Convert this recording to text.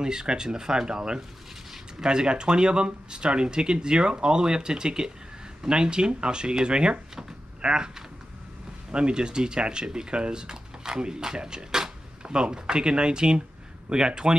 Only scratching the $5. Guys, I got 20 of them, starting ticket 0 all the way up to ticket 19. I'll show you guys right here. Let me just detach it because, let me detach it. Boom, ticket 19. We got 20.